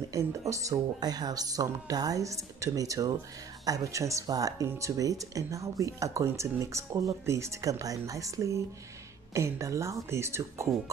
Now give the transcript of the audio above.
And also I have some diced tomato I will transfer into it, and now we are going to mix all of this to combine nicely and allow this to cook.